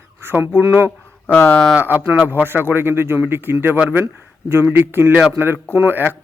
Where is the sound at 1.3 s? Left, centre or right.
Left.